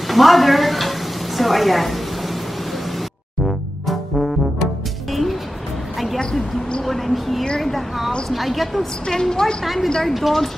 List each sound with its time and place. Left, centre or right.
0.1 s stir: centre
3.8 s brass instrument: centre
5.1 s music: centre
6.9 s a sound: centre
8.3 s a woman's voice: centre
9.0 s a woman's voice: centre
10.0 s a woman's voice: centre